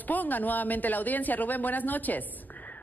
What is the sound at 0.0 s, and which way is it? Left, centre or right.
A man's voice, left.